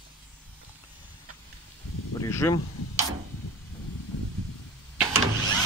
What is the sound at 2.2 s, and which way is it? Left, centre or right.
Snake, centre.